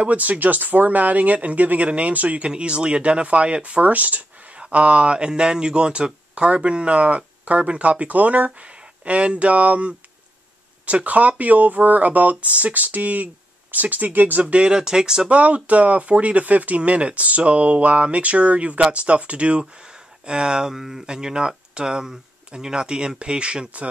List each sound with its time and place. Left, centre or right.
0.1 s speech: right
4.6 s speech: right
14.4 s speech: right
15.2 s speech: right
20.2 s speech: centre